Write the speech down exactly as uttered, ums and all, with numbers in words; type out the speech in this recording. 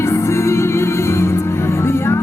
Світ. Я.